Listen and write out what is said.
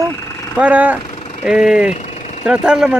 Para tratar la manera.